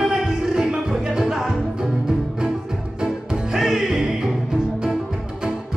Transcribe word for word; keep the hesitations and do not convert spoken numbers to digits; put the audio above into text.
Hey!